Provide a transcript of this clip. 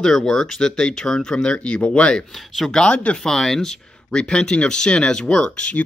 their works, that they turn from their evil way. So God defines repenting of sin as works. You